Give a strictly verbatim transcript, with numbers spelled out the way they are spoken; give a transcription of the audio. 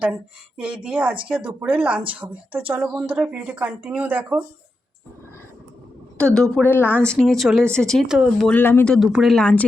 এই দিয়ে আজকে দুপুরে লাঞ্চ হবে। তো চলো বন্ধুরা, ভিডিওটি কন্টিনিউ দেখো। তো দুপুরে লাঞ্চ নিয়ে চলে এসেছি। তো বললামই তো দুপুরে লাঞ্চে।